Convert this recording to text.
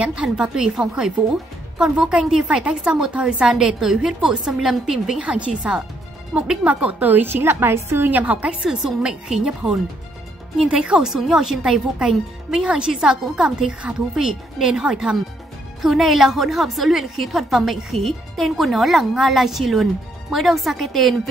Nhãn Thần và Tùy Phong Khởi Vũ. Còn Vũ Canh thì phải tách ra một thời gian để tới huyết vụ xâm lâm tìm Vĩnh Hằng Chi Dạ. Mục đích mà cậu tới chính là bái sư nhằm học cách sử dụng mệnh khí nhập hồn. Nhìn thấy khẩu súng nhỏ trên tay Vũ Canh, Vĩnh Hằng Chi Dạ cũng cảm thấy khá thú vị nên hỏi thăm. Thứ này là hỗn hợp giữa luyện khí thuật và mệnh khí, tên của nó là Nga Lai Chi Luân. Mới đầu ra cái tên.